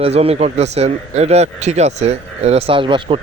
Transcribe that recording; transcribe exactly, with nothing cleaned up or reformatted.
জমি করতেছেন, এটা ঠিক আছে, এটা চাষবাস করতে।